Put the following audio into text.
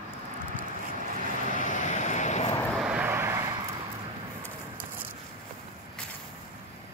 (no speech)